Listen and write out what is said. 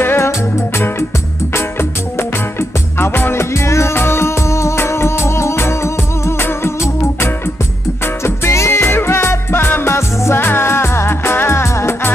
I want you to be right by my side.